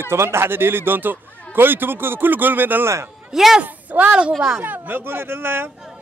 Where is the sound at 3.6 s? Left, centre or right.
Right.